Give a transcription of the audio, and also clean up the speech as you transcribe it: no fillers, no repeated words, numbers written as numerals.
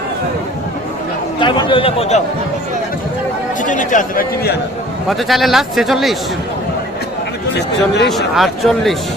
কত চাইলেন লাস্ট? 46, 46, 48।